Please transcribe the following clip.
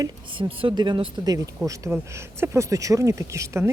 799 коштували. Це просто чорні такі штани.